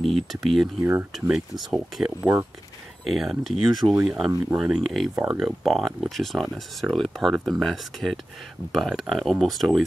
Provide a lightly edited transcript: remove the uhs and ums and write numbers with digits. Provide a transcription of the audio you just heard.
Need to be in here to make this whole kit work. And usually I'm running a Vargo bot, which is not necessarily a part of the mess kit, but I almost always